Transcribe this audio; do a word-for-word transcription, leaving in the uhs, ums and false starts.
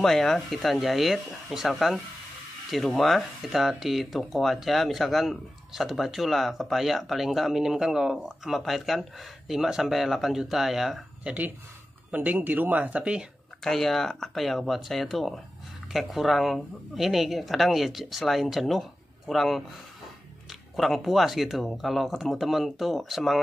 Ya, kita jahit misalkan di rumah, kita di toko aja, misalkan satu baju lah kebaya paling enggak minim kan kalau sama pahit kan lima sampai delapan juta ya. Jadi mending di rumah, tapi kayak apa ya, buat saya tuh kayak kurang ini, kadang ya selain jenuh kurang kurang puas gitu. Kalau ketemu temen tuh semangat.